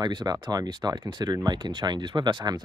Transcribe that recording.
Maybe it's about time you started considering making changes, whether that's Amazon.